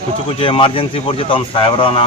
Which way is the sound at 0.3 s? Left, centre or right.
Left.